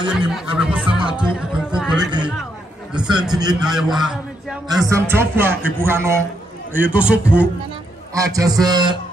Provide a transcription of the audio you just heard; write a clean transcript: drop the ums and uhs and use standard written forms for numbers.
Yɛnim awerɛhosɛm ato Ɔkɔmfoɔ Kɔlege ne sɛ nti ne yɛn nyinaa yɛwɔ ha. Nsɛmtwerɛfoɔ a ɛgu ha no, ɛyɛ dosopuo a kyerɛ sɛ.